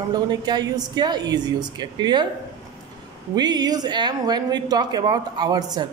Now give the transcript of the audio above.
हम लोगों ने क्या यूज़ किया? Is use किया। Clear? We use am when we talk about ourself.